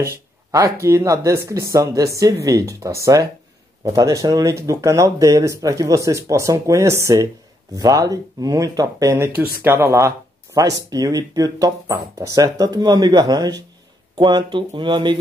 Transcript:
Aqui na descrição desse vídeo, tá certo? Vou estar deixando o link do canal deles para que vocês possam conhecer. Vale muito a pena que os caras lá faz pio e pio topado, tá certo? Tanto meu amigo Arrange quanto o meu amigo.